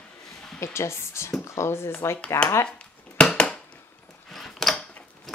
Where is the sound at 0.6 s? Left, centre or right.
Left.